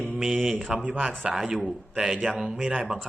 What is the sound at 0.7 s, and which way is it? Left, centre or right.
Speech, right.